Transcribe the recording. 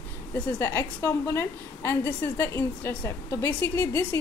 This is the x component and this is the intercept. So basically this